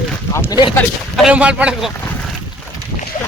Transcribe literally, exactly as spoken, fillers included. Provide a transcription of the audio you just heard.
આપણે તારી અરે માલ પડે.